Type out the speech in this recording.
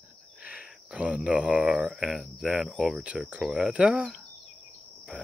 Kandahar, and then over to Quetta.